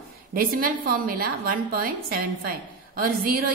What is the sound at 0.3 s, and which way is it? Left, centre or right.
A woman's voice, right.